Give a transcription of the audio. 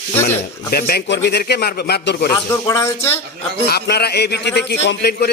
মানে ব্যাংক কর্মীদেরকে মারধর করেছে। মারধর করা হয়েছে। আপনারা এই ভিত্তিতে কি কমপ্লেন করে?